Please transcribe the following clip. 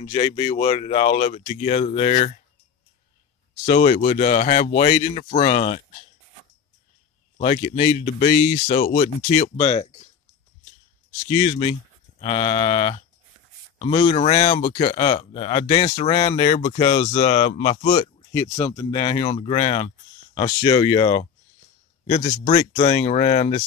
JB welded all of it together there so it would have weight in the front like it needed to be so it wouldn't tip back. Excuse me. I'm moving around because I danced around there because my foot hit something down here on the ground. I'll show y'all. Got this brick thing around this.